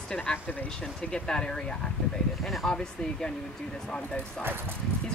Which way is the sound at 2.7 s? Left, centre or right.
Centre.